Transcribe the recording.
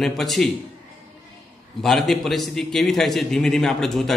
અને પછી ભારતની પરિસ્થિતિ કેવી થાય છે ધીમે ધીમે આપણે જોતા.